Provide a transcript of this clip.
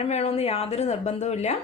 വേണമെന്ന് യാതൊരു നിർബന്ധവുമില്ല.